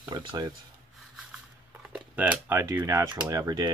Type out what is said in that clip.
Websites that I do naturally every day.